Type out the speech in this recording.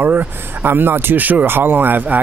I'm not too sure how long I've